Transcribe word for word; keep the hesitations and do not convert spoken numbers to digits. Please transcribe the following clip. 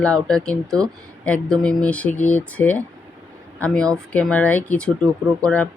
লাউটা কিন্তু একদমই মিশে গিয়েছে। আমি অফ ক্যামেরায় কিছু টুকরো করা।